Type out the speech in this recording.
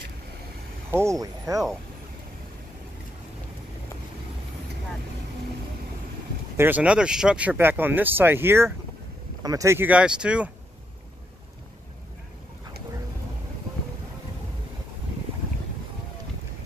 Holy hell. There's another structure back on this side here. I'm gonna take you guys to.